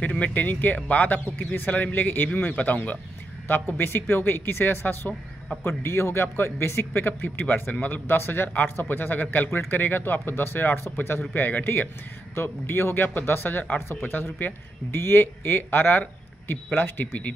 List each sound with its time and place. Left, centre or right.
0.0 s a man's voice: left
12.4 s a man's voice: left